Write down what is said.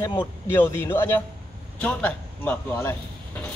Thêm một điều gì nữa nhá. Chốt này, mở cửa này.